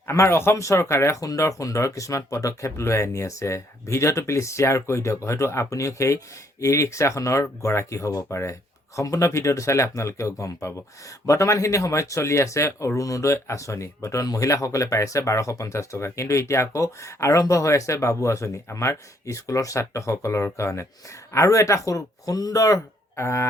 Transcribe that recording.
আমাৰ অসম চৰকাৰে সুন্দৰ সুন্দৰ কিছুমান পদক্ষেপ লৈ আনি আছে। ভিডিঅ'টো প্লিজ শ্বেয়াৰ কৰি দিয়ক, হয়তো আপুনিও সেই ই ৰিক্সাখনৰ গৰাকী হ'ব পাৰে। সম্পূৰ্ণ ভিডিঅ'টো চালে আপোনালোকেও গম পাব। বৰ্তমানখিনি সময়ত চলি আছে অৰুণোদয় আঁচনি। বৰ্তমান মহিলাসকলে পাই আছে 1250 টকা, কিন্তু এতিয়া আকৌ আৰম্ভ হৈ আছে বাবু আঁচনি আমাৰ স্কুলৰ ছাত্ৰসকলৰ কাৰণে। আৰু এটা সুন্দৰ।